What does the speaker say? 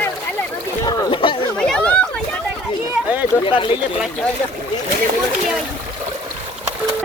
એ દોસ્તાર, લઈ લે, પ્લાસ્ટિક લઈ લે.